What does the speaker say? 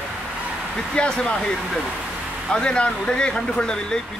வித்தியாசமாக இருந்தது. அதை நான் உடனே கண்டுகொள்ளவில்லை.